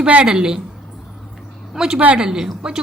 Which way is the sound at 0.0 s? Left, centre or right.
Right.